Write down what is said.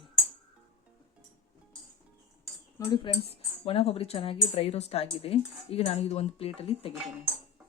ನೋಡಿ ಫ್ರೆಂಡ್ಸ್, ಒಣ ಕೊಬ್ಬರಿ ಚೆನ್ನಾಗಿ ಡ್ರೈ ರೋಸ್ಟ್ ಆಗಿದೆ. ಈಗ ನಾನು ಇದು ಒಂದು ಪ್ಲೇಟಲ್ಲಿ ತೆಗಿತೇನೆ.